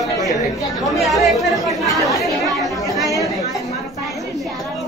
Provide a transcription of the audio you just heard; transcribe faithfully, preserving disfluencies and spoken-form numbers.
Mummy આવે.